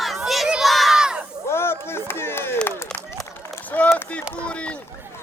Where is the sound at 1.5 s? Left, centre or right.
Left.